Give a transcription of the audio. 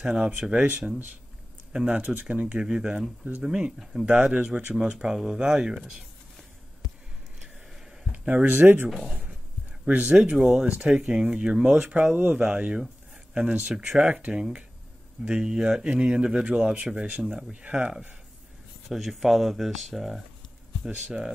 10 observations, and that's what's going to give you then is the mean. And that is what your most probable value is. Now residual. Residual is taking your most probable value and then subtracting the any individual observation that we have. So as you follow this